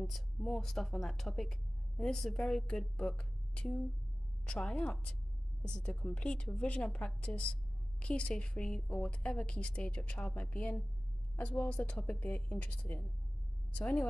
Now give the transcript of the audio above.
More stuff on that topic, then this is a very good book to try out. This is the complete revision and practice, Key Stage 3 or whatever key stage your child might be in, as well as the topic they're interested in. So anyway.